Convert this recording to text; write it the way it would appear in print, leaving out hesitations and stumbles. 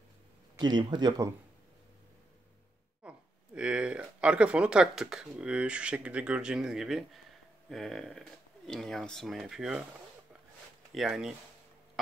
Geleyim, hadi yapalım. Arka fonu taktık. Şu şekilde göreceğiniz gibi yine yansıma yapıyor. Yani.